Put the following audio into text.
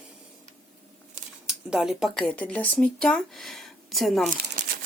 Далі пакети для сміття. Це нам.